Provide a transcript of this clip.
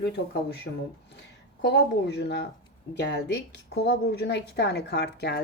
Plüto kavuşumu. Kova burcuna geldik. Kova burcuna iki tane kart geldi.